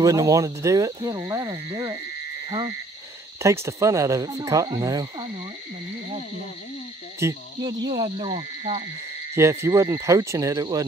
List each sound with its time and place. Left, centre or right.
0.0 s speech: centre
3.3 s speech: centre
7.2 s speech: centre
9.3 s speech: centre